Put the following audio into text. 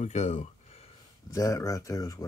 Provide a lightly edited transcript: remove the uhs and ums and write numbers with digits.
We go. That right there is what